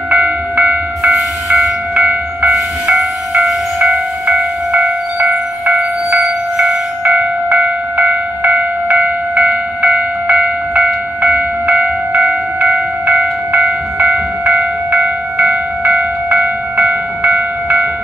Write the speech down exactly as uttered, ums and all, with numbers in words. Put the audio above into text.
(no speech)